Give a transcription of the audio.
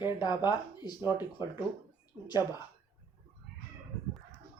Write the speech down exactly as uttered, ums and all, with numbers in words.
કે ડાબા is not equal to જબા.